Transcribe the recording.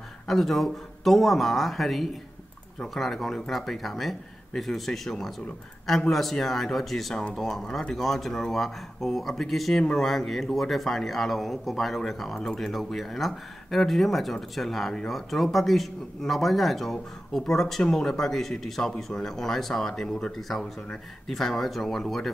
အဲ့ဒါဆိုကျွန်တော်သုံးရမှာဟဲ့ဒီကျွန်တော်ခဏတကောင်လေးကိုခဏပိတ်ထားမယ်မိတ်ဆွေစိတ်ရှုပ်မှာဆိုလို့ angular cli.json ကိုသုံးရမှာနော်ဒီကောင်ကကျွန်တော်တို့ကဟို application မ run ခင်လိုအပ်တဲ့ file တွေအားလုံးကို compile လုပ်တဲ့အခါမှာ loading လုပ်ပေးရတယ်နော်အဲ့တော့ဒီထဲမှာကျွန်တော်တစ်ချက်လာပြီးတော့ကျွန်တော် package နောက်ပိုင်းကျရင်ကျွန်တော်ဟို production mode နဲ့ package တွေတိစောက်ပြီဆိုရင်လည်း online server တင်ဖို့အတွက်တိစောက်ပြီဆိုရင်လည်းဒီ file မှာပဲကျွန်တော်ကလိုအပ်တဲ့